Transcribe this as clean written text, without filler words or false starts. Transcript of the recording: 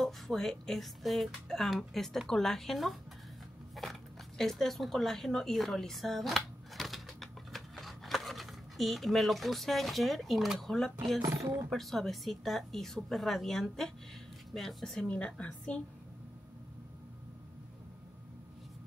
Fue este colágeno. Este es un colágeno hidrolizado. Y me lo puse ayer y me dejó la piel súper suavecita y súper radiante. Vean, se mira así.